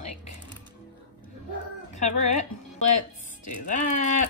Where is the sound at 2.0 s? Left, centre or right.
Left.